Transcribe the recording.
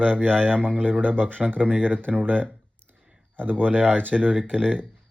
വ്യായാമങ്ങളിലൂടെ, ഭക്ഷണ ക്രമീകരണത്തിലൂടെ, അതുപോലെ ആഴ്ചയിലൊരിക്കൽ.